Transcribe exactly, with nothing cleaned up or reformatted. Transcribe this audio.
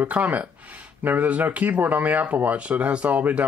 A comment. Remember, there's no keyboard on the Apple Watch, so it has to all be done.